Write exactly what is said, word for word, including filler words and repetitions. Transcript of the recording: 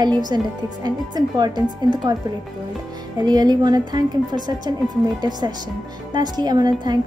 Values and ethics and its importance in the corporate world. I really want to thank him for such an informative session. Lastly, I want to thank